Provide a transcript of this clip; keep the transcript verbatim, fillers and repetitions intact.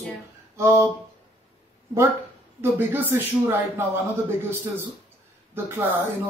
Yeah. Uh, but the biggest issue right now, one of the biggest is the, you know,